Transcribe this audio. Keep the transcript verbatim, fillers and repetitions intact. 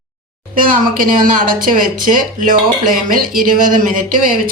ഇത് നമുക്കിനി ഒന്ന് അടച്ച് വെച്ച് ലോ ഫ്ലെയിമിൽ ഇരുപത് മിനിറ്റ് വേവിച്ച്.